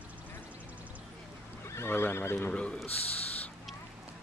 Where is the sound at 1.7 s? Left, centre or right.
Left.